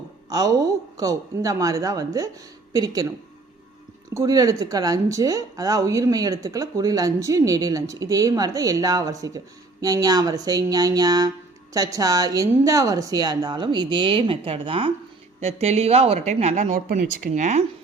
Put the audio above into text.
ஔ, கௌ இந்த மாதிரி தான் வந்து பிரிக்கணும். குறில் எழுத்துக்கள் 5, அதாவது உயிர்மெய் எழுத்துக்களை குறில் 5, நெடில் 5. இதே மாதிரி தான் எல்லா வரிசைக்கும். ஞா வரிசை, ஞா சச்சா, எந்த வரிசையாக இருந்தாலும் இதே மெத்தட் தான். இதை தெளிவாக ஒரு டைம் நல்லா நோட் பண்ணி வச்சுக்கோங்க.